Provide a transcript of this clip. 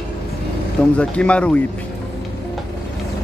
Estamos aqui em Maruípe.